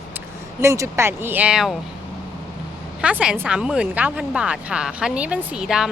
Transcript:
1.8 EL 539,000 บาทค่ะ คันนี้เป็นสีดำ